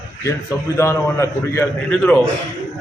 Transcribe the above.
ಏನು ಸಂವಿಧಾನವನ್ನು ಕೊಡುಗೆಯಾಗಿ ನೀಡಿದ್ರು.